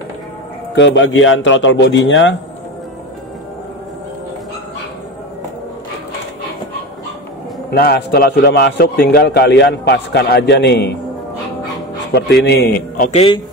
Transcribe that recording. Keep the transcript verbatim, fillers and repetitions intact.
Ke bagian throttle bodinya. Nah, setelah sudah masuk tinggal kalian paskan aja nih. Seperti ini. Oke.